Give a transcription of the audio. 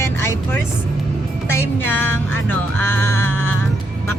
Ay first time niyang ano,